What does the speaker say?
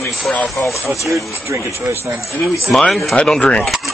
What's your drink of choice then? Mine? I don't drink.